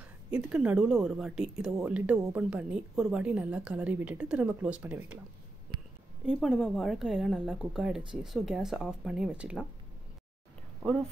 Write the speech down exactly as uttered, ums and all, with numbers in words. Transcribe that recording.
இதுக்கு நடுவில் ஒரு வாட்டி இதை லிட்டை ஓப்பன் பண்ணி ஒரு வாட்டி நல்லா கலரி விட்டுட்டு திரும்ப க்ளோஸ் பண்ணி வைக்கலாம். இப்போ நம்ம வாழைக்காயெல்லாம் நல்லா குக் ஆகிடுச்சு. ஸோ கேஸை ஆஃப் பண்ணி வச்சிடலாம். ஒரு.